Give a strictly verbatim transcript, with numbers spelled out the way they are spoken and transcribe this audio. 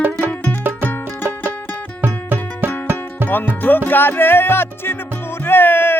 অন্ধকারে অচিনপুরে।